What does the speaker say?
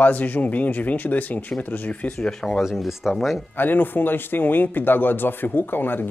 Base jumbinho de 22 centímetros, difícil de achar um vasinho desse tamanho. Ali no fundo a gente tem o Imp da Gods of Hookah, o